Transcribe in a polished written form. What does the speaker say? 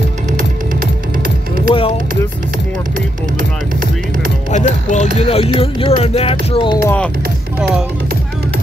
Well, this is more people than I've seen in a while. Well, you know, you're a natural.